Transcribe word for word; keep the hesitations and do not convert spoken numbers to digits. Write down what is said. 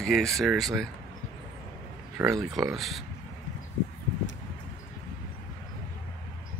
Geese, seriously. It's really close.